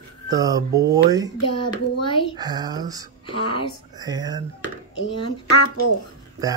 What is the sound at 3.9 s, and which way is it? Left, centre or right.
Speech, centre.